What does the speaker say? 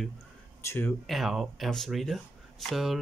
2L Lsreader. So